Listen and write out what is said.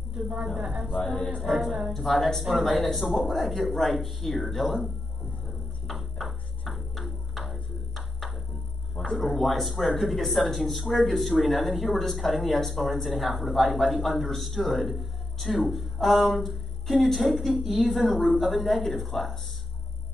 Divide the exponent by the Divide exponent by index. So what would I get right here, Dylan? 17x to the 8 y to the second. Y squared. Or y squared. Good, because 17 squared gives 289. Then here we're just cutting the exponents in half. We're dividing by the understood 2. Can you take the even root of a negative, class?